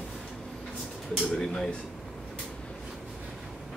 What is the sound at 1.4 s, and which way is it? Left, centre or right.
Speech, centre.